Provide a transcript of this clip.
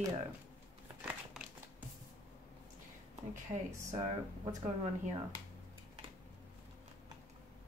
Leo. Okay, so what's going on here?